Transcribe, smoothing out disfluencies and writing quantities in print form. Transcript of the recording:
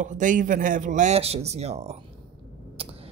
They even have lashes, y'all.